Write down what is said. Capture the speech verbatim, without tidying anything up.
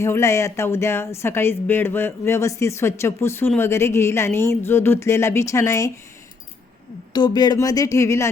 ठेवला आहे. आता उद्या सकाळीच बेड व व्यवस्थित स्वच्छ पुसून वगैरे घेईल आणि जो धुतलेला बिछाना आहे तो बेडमध्ये ठेवील.